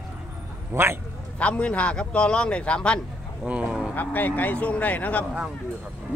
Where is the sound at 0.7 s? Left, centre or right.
Right.